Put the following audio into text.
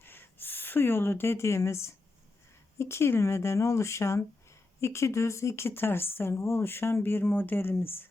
Su yolu dediğimiz iki ilmeden oluşan, iki düz iki tersten oluşan bir modelimiz.